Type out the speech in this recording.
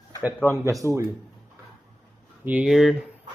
Petron Gasul. Here.